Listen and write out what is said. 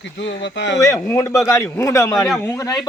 કીધું બતાવે. તું એ હુંડ બગાડી, હુંડ અમારી. અલ્યા, ઊંઘ નહીં.